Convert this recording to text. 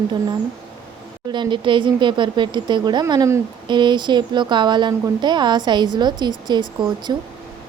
చూడండి, tracing paper పెట్టితే కూడా మనం ఏ షేప్లో కావాలనుకుంటే ఆ సైజులో తీసి చేసుకోవచ్చు.